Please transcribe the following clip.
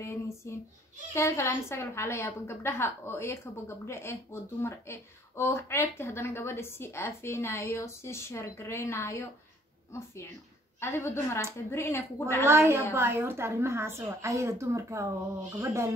Gareynaysiin. Teeda kale, ani Sagal waxaa la yaaba gabdhaha oo iyakaba gabdho ah oo dumar ah oo ceebta haddana gabadha sii aafeynayo, sii share gareynayo. Ma fiicno. Adiba dumaraatee, beri inay kugu dhacdo. Wallaahi abaayo, horta arrimahaas oo cayda dumarka oo gabadha.